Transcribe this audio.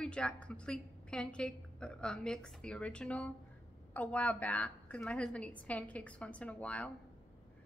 Jack Complete Pancake Mix, the original, a while back, because my husband eats pancakes once in a while.